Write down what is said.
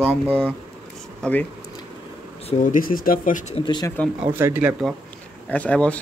From away. So this is the first impression from outside the laptop. As I was